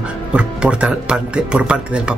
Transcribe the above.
por parte del Papa.